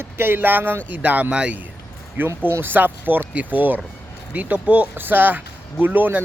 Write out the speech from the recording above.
Kailangang idamay yung pong SAF 44 dito po sa gulo na